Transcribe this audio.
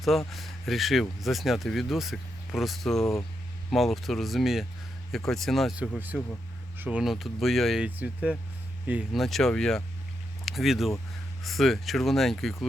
Та рішив засняти відосик. Просто мало хто розуміє, яка ціна цього всього, що воно тут буяє і цвіте. І почав я відео з червоненької.